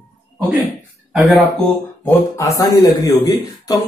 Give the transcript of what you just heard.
Okay, अगर आपको बहुत आसानी लग रही होगी तो हम।